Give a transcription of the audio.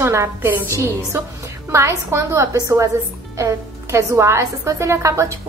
Perante isso, mas quando a pessoa às vezes quer zoar essas coisas, ele acaba, tipo,